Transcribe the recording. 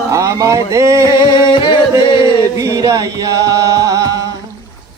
আমায় দে রে দে ফিরাইয়া।